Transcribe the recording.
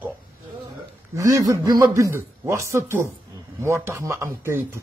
Ko livre bi ma bind wax sa tur moo tax ma am kayitu.